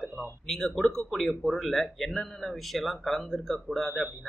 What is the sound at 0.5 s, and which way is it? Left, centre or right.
Speech, centre.